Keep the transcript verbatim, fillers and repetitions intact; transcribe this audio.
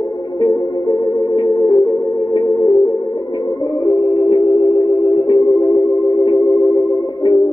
(no speech)